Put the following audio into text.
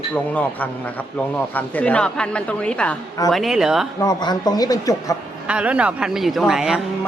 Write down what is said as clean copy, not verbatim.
ลงหน่อพันธุ์นะครับ ลงหน่อพันธุ์เสร็จแล้ว คือหน่อพันธุ์มันตรงนี้ป่ะ หัวนี่เหรอ หน่อพันธุ์ตรงนี้เป็นจุกครับ อ้าวแล้วหน่อพันธุ์มันอยู่ตรงไหนอะ หน่อพันธุ์